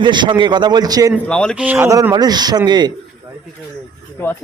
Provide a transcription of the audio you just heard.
সঙ্গে কথা বলছেন, সাধারণ মানুষের সঙ্গে।